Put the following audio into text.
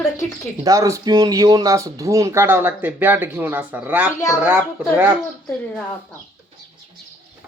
किटकिट. दारूच पिऊन येऊन असं धुवून काढावं लागते बॅट घेऊन असं राप राप राप. तरी राहता.